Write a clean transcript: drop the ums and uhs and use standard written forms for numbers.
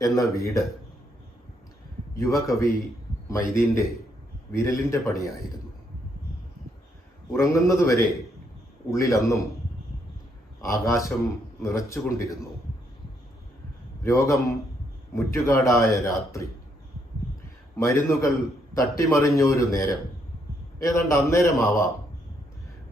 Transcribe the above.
എന്ന വീട് യുവകവി മൈദീന്റെ വിരലിന്റെ പണിയായിരുന്നു. ഉറങ്ങുന്നതുവരെ ഉള്ളിലന്നും ആകാശം നിറച്ചുകൊണ്ടിരുന്നു. രോഗം മുറ്റുകാടായ രാത്രി, മരുന്നുകൾ തട്ടിമറിഞ്ഞൊരു നേരം, ഏതാണ്ട് അന്നേരമാവാം.